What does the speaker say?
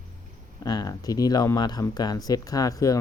ทีนี้เรามาทำการเซตค่าเครื่อง